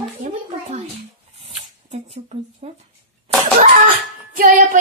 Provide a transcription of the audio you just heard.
Я вот попала. Это все пойдет. Все, я.